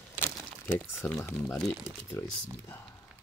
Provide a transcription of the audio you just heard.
131마리 이렇게 들어 있습니다.